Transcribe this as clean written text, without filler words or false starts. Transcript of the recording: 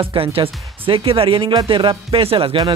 Canchas, se quedaría en Inglaterra pese a las ganas.